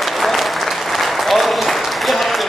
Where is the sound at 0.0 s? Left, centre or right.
Centre.